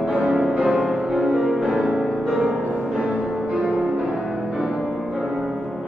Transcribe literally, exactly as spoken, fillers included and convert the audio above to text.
(no speech)